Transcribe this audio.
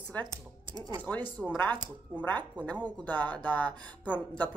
svetlu. Oni su u mraku, ne mogu da.